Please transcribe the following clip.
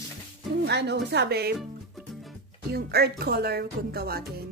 Yung ano, sabi, yung earth color kung tawagin.